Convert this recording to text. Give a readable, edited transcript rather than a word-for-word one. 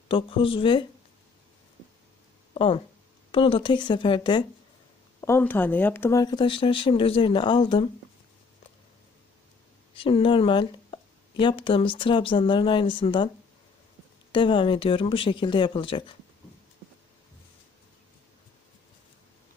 9 ve 10. Bunu da tek seferde 10 tane yaptım arkadaşlar. Şimdi üzerine aldım. Şimdi normal yaptığımız trabzanların aynısından devam ediyorum. Bu şekilde yapılacak.